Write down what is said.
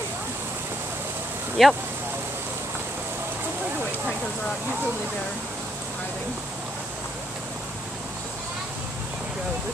Yep. Hopefully the wave tankers are out. Usually they're hiding. Go.